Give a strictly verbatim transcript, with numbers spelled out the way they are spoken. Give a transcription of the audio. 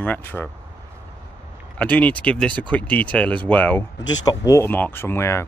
Retro. I do need to give this a quick detail as well. I've just got watermarks from where I